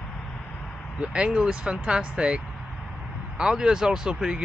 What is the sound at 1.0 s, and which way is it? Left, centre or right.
Speech, centre.